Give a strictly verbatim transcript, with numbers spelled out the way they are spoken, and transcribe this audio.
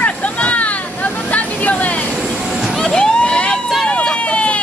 Come on, I'll go tap video.